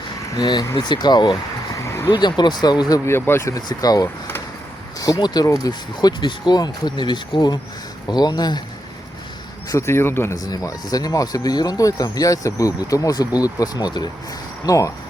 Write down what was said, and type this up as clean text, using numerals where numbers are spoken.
Не цікаво. Людям просто вже, я бачу, не цікаво. Кому ти робиш, хоч військовим, хоч не військовим. Головне, що ти ерундою не займаєшся. Займався би ерундою, там яйця бив би, то може були б просмотры. Но.